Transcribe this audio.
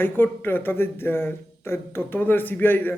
High court তাদের তত্ত্বাবধানে CBI.